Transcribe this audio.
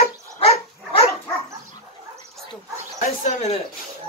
Stop. عايز تعمل إيه؟